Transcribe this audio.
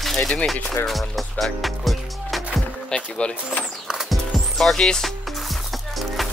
Hey, do me a huge favor and run those back quick. Thank you, buddy. Car keys?